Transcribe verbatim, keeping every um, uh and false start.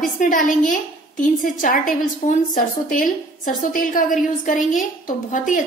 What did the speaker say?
इसमें डालेंगे तीन से चार टेबलस्पून सरसों तेल। सरसों तेल का अगर यूज करेंगे तो बहुत ही